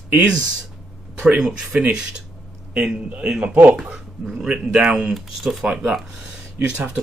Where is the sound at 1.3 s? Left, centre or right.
Centre.